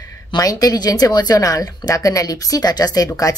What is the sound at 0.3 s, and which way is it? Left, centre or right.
Speech, left.